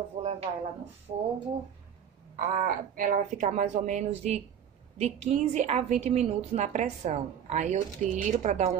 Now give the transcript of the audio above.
Eu vou levar ela no fogo. Ela vai ficar mais ou menos de 15 a 20 minutos na pressão. Aí eu tiro pra dar